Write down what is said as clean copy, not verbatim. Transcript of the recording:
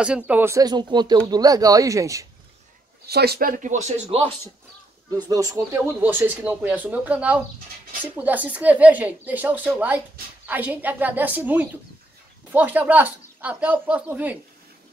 Trazendo para vocês um conteúdo legal aí, gente. Só espero que vocês gostem dos meus conteúdos. Vocês que não conhecem o meu canal, se puder se inscrever, gente, deixar o seu like, a gente agradece muito. Forte abraço, até o próximo vídeo.